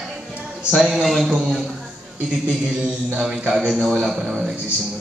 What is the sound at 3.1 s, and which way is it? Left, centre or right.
Speech, right.